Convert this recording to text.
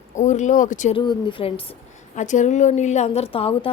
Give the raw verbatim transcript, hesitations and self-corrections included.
ఊర్లో ఒక చెరువు ఉంది ఫ్రెండ్స్. ఆ చెరువులో నీళ్ళు అందరూ తాగుతా.